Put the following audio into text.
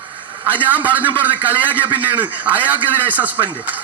അത് ഞാൻ പറഞ്ഞ് കളിയാക്കിയ പിന്നെയാണ് അയാൾക്കെതിരെ സസ്പെൻഡ്.